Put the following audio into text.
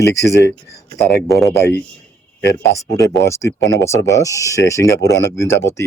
লিখছি যে তার এক বড় ভাই এর পাসপোর্টের বয়স 53 বছর বয়স, সে সিঙ্গাপুরে অনেকদিন যাবতই।